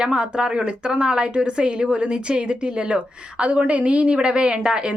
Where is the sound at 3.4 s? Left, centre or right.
Right.